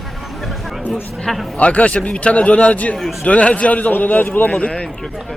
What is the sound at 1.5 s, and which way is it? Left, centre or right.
A man's voice, left.